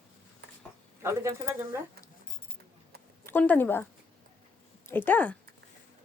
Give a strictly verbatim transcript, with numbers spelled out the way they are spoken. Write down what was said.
কোনটা নিবা? এটা?